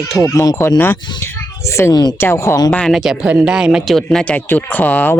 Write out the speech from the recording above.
ธูปมงคลเนาะ ซึ่งเจ้าของบ้านน่าจะเพิ่นได้มาจุดน่าจะจุดขอ